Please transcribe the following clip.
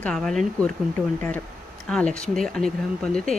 కావాలని కోరుకుంటూ ఉంటారు. ఆ లక్ష్మీదేవి అనుగ్రహం పొందితే.